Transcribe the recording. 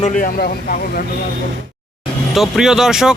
আমরা এখন কাগজ হ্যান্ডওভার করব। তো প্রিয় দর্শক,